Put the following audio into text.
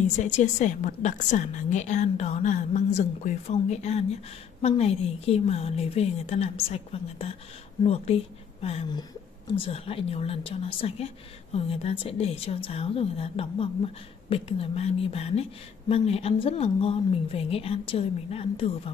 Mình sẽ chia sẻ một đặc sản ở Nghệ An, đó là măng rừng Quế Phong Nghệ An nhé. Măng này thì khi mà lấy về người ta làm sạch và người ta luộc đi và rửa lại nhiều lần cho nó sạch ấy, rồi người ta sẽ để cho ráo rồi người ta đóng vào bịch rồi mang đi bán ấy. Măng này ăn rất là ngon, mình về Nghệ An chơi mình đã ăn thử và.